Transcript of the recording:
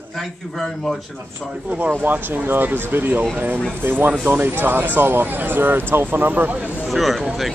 Thank you very much, and I'm sorry. People who are watching this video and if they want to donate to Hatzolah, is there a telephone number? Sure. If they